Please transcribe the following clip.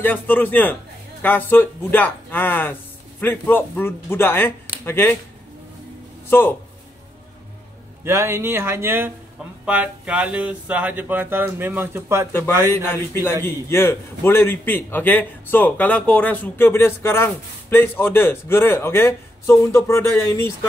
Yang seterusnya, kasut budak. Ha, flip flop budak eh. Okay. So, yang ini hanya 4 color sahaja, penghantaran memang cepat, terbaik, nak repeat lagi. Ya, boleh repeat. Okay. So, kalau korang suka benda sekarang, place order segera. Okay. So, untuk produk yang ini sekarang.